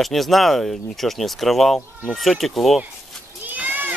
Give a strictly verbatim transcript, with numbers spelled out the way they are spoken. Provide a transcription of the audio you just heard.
Я ж не знаю, ничего ж не скрывал. Ну, все текло.